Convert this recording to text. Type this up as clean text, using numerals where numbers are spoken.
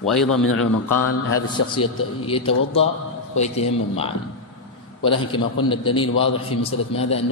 وأيضا من العلماء من قال هذا الشخص يتوضأ ويتيمم معا، ولكن كما قلنا الدليل واضح في مسألة ماذا؟